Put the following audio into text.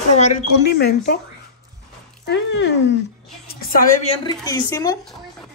Probar el condimento. Sabe bien riquísimo.